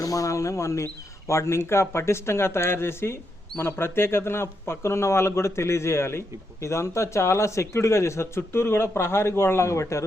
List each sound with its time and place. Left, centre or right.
0.0 s speech: left